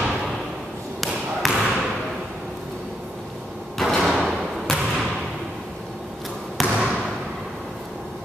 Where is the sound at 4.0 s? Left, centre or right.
Centre.